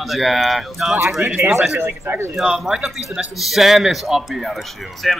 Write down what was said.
Yeah. No, I think I feel like it's actually. No, Marth up B is the best. Samus up B out of shield.